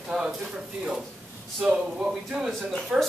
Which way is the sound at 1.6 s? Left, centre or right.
Centre.